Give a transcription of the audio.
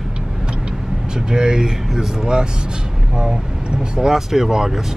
Today is the last, well, almost the last day of August.